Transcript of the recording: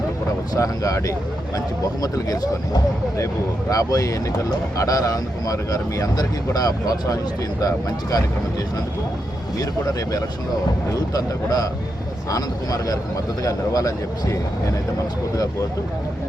కూడా ఉత్సాహంగా ఆడి మంచి బహుమతులు గెలుచుకొని రేపు రాబోయే ఎన్నికల్లో ఆడారి ఆనంద్ కుమార్ గారు మీ అందరికీ కూడా ప్రోత్సహిస్తూ ఇంత మంచి కార్యక్రమం చేసినందుకు మీరు కూడా రేపు ఎలక్షన్లో యూత్ అంతా కూడా ఆనంద్ కుమార్ గారికి మద్దతుగా నిలవాలని చెప్పేసి నేనైతే మనస్ఫూర్తిగా కోరుతూ.